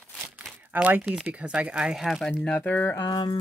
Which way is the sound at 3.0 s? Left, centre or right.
Left.